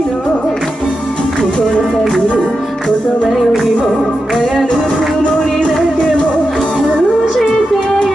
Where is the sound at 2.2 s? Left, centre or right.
Left.